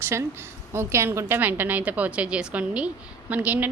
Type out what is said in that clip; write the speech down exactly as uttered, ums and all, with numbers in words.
Okay అనుకుంటే వెంటనే అయితే పర్చేజ్ చేసుకోండి. మనకి ఏంటంటే.